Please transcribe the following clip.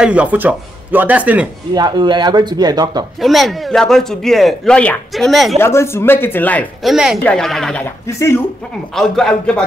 You your future, your destiny. You are going to be a doctor. Amen. You are going to be a lawyer. Amen. You are going to make it in life. Amen. Yeah. You see you? I will get back.